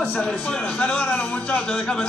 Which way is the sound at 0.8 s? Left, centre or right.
Left.